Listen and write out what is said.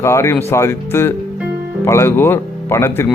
காரியம் சாதித்து பழகுவோர் பணத்தின்.